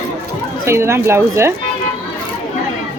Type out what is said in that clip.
So இதுதான் blouse.